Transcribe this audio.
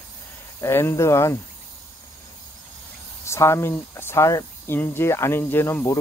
and한 삶인지 아닌지는.